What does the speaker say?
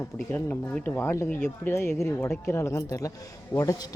பிடிக்கிறேன். நம்ம வீட்டு வாண்டுங்க எப்படி தான் எகிரி உடைக்கிறாளுங்கன்னு தெரில. உடச்சிட்டு.